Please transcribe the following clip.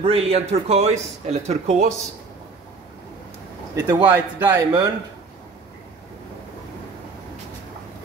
Brilliant Turquoise, eller turkos. Lite White Diamond.